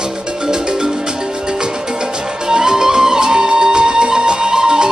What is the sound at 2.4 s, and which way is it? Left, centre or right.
Music, right.